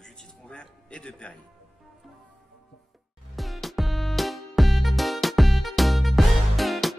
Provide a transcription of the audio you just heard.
Jus de citron vert et de Perrier.